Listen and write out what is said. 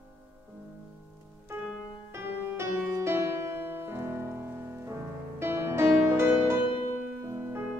(no speech)